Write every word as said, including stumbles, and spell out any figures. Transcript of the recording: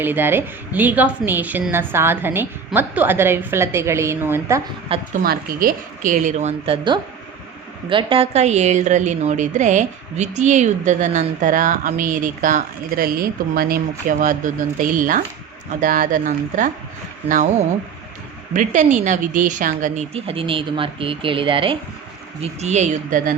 ಕೇಳಿದ್ದಾರೆ. League of ನೇಷನ್ನ ಸಾಧನೆ ಮತ್ತು ಅದರ ವಿಫಲತೆಗಳೇನು ಅಂತ ಹತ್ತು ಮಾರ್ಕಿಗೆ ಕೇಳಿರುವಂಥದ್ದು. ಘಟಕ ಏಳರಲ್ಲಿ ನೋಡಿದರೆ ದ್ವಿತೀಯ ಯುದ್ಧದ ನಂತರ ಅಮೇರಿಕಾ, ಇದರಲ್ಲಿ ತುಂಬಾ ಮುಖ್ಯವಾದದ್ದು ಅಂತ ಇಲ್ಲ. ಅದಾದ ನಂತರ ನಾವು ಬ್ರಿಟನ್ನಿನ ವಿದೇಶಾಂಗ ನೀತಿ ಹದಿನೈದು ಮಾರ್ಕಿಗೆ ಕೇಳಿದ್ದಾರೆ. ದ್ವಿತೀಯ ಯುದ್ಧದ.